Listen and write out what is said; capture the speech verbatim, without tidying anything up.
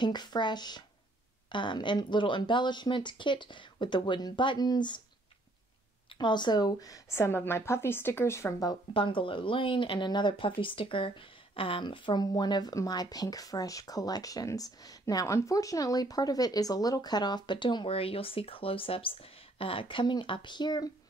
Pinkfresh um, and little embellishment kit with the wooden buttons. Also, some of my puffy stickers from Bungalow Lane and another puffy sticker um, from one of my Pinkfresh collections. Now, unfortunately, part of it is a little cut off, but don't worry, you'll see close-ups uh, coming up here.